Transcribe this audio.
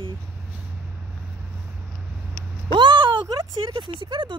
오, 그렇지. 이렇게 순식간에.